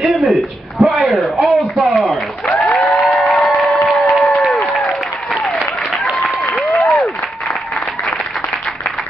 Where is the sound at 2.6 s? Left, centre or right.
Centre.